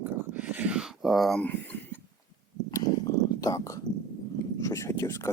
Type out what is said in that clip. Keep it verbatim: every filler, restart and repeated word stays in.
А, так, щось хотів сказати.